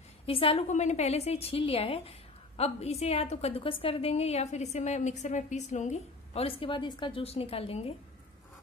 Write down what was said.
इस आलू को मैंने पहले से ही छील लिया है। अब इसे या तो कद्दूकस कर देंगे या फिर इसे मैं मिक्सर में पीस लूंगी और इसके बाद इसका जूस निकाल लेंगे।